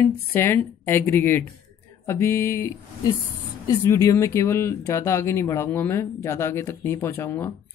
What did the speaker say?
Sand aggregate. अभी इस video में केवल ज़्यादा आगे नहीं बढ़ाऊंगा, मैं ज़्यादा आगे तक नहीं पहुंचाऊंगा।